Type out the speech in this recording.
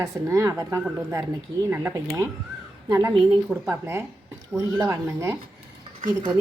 அவர் தான் கொண்டு வந்தார் இன்றைக்கி. நல்ல பையன், நல்லா மீனையும் கொடுப்பாப்புல. 1 கிலோ வாங்கினாங்க. இதுக்கு வந்து.